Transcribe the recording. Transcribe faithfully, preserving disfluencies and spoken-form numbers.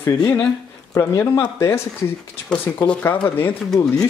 Conferir, né? Pra mim era uma peça que, que tipo assim, colocava dentro do lixo.